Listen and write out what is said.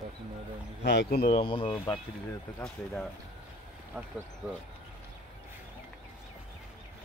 হ্যাঁ, কোনো রকম মনে বাড়তি যেহেতু কাছে, এটা আস্তে আস্তে।